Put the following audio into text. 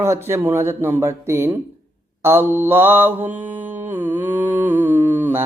হচ্ছে মোনাজাত নম্বর 3। আল্লাহুম্মা।